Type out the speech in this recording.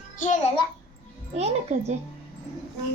ಹೇಳಲ್ಲ. ಏನಕ್ಕಜ್ಜಿ?